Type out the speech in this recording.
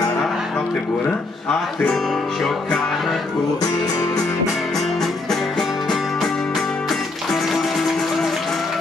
Noapte bună, atât și o cană cu vin.